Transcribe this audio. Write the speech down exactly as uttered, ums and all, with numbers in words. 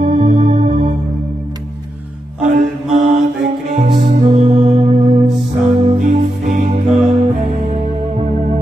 Alma de Cristo, santifícame.